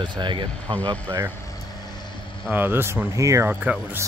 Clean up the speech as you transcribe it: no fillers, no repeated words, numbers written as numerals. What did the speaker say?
Tag it hung up there. This one here I'll cut with a